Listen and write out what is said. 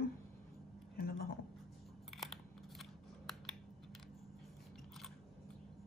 Into the hole.